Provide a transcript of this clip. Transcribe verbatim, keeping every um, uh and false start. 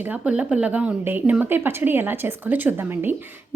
పుల్ల పుల్లగా ఉండే నిమ్మకాయ పచ్చడి ఎలా చేసుకోవాలో చూద్దామండి.